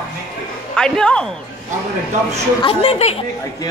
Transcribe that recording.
I don't. I'm gonna dump sugar. I think they.